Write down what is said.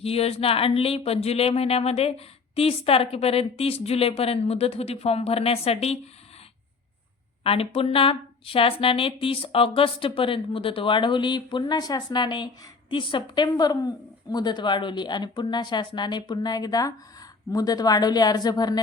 ही योजना आणली, पण जुलै महिन्यामध्ये 30 तारखेपर्यंत, 30 जुलैपर्यंत मुदत होती फॉर्म भरण्यासाठी आणि पुन्हा शासनाने 30 ऑगस्टपर्यंत मुदत वाढवली. पुन्हा शासनाने 30 सप्टेंबर मुदत वाढवली आणि पुन्हा शासनाने पुन्हा एकदा मुदत वाढवली अर्ज भरण्या.